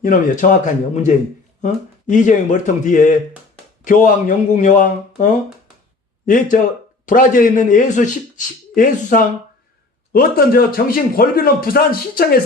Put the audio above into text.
이놈이요. 정확한요. 문재인. 이재명 머리통 뒤에 교황, 영국 여왕, 예, 브라질에 있는 예수상, 어떤 정신 골비는 부산시청에서.